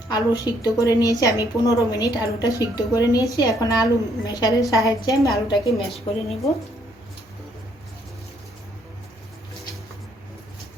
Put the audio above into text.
আলু সিদ্ধ করে নিয়েছি আমি, 15 মিনিট আলুটা সিদ্ধ করে নিয়েছি। এখন আলু ম্যাশারের সাহায্যে আমি আলুটাকে ম্যাশ করে নিব।